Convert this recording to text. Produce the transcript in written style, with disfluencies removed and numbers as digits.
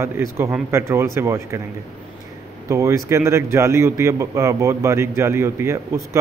इसको हम पेट्रोल से वॉश करेंगे। तो इसके अंदर एक जाली होती है, बहुत बारीक जाली होती है, उसका।